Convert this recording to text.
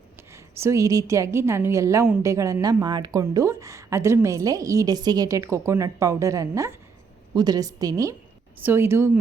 So ಈ ರೀತಿಯಾಗಿ ನಾನು ಎಲ್ಲ ಉಂಡೆಗಳನ್ನು ಮಾಡಿಕೊಂಡು ಅದ್ರ ಮೇಲೆ ಈ ಡೆಸಿಕೇಟೆಡ್ ಕೊಕೊನಟ್ ಪೌಡರನ್ನು ಉದುರಿಸ್ತೀನಿ. ಸೊ ಇದು.